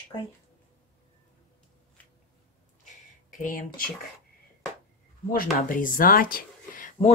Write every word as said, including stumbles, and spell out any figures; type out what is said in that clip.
Кремчик. Можно обрезать.